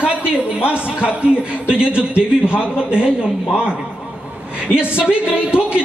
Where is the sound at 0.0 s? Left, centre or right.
Right.